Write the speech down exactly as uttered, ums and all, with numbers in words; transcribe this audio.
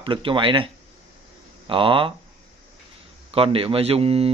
Lực cho máy này. Đó. Còn nếu mà dùng.